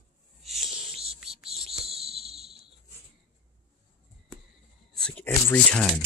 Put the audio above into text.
It's like every time.